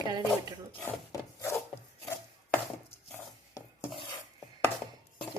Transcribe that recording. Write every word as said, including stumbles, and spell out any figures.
கிளறி விட்டுறணும்.